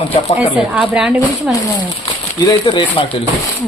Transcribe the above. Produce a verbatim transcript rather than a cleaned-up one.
చెప్పక్కర్లేదు. ఆ బ్రాండ్ గురించి మనము ఇదైతే రేట్ నాకు తెలుసు.